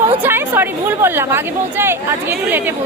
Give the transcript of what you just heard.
পৌঁছায়, সরি ভুল বললাম, আগে পৌঁছায়, আজকে একটু লেটে।